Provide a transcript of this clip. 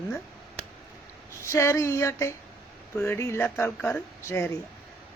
ഒന്ന് ഷെയർ ചെയ്യട്ടെ. പേടിയില്ലാത്ത ആൾക്കാർ ഷെയർ ചെയ്യാം.